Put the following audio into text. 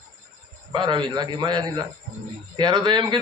બાર આવી લાગી માયાની લાગ. ત્યારે તો એમ કીધું.